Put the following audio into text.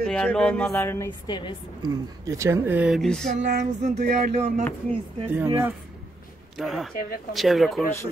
Duyarlı olmalarını isteriz. Geçen biz İnsanlarımızın duyarlı olmasını isteriz. Yani. Biraz daha çevre konusunda.